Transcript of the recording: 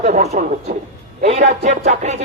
ধর্ষণ হচ্ছে। এই রাজ্যের চাকরিজীবী।